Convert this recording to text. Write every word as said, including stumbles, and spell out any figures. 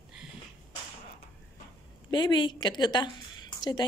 Baby, kat kita. Say.